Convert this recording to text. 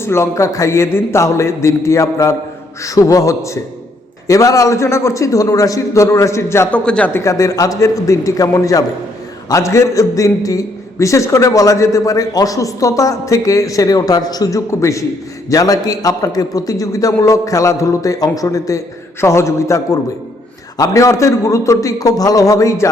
লঙ্কা খাইয়ে দিন, তাহলে দিনটি আপনার শুভ হচ্ছে। এবার আলোচনা করছি ধনুরাশির জাতক জাতিকাদের আজকের দিনটি কেমন যাবে। আজকের দিনটি বিশেষ করে বলা যেতে পারে অসুস্থতা থেকে সেরে ওঠার সুযোগ বেশি, যা নাকি আপনাকে প্রতিযোগিতামূলক খেলাধুলোতে অংশ নিতে সহযোগিতা করবে। আপনি অর্থের গুরুত্বটি খুব ভালোভাবেই জানেন।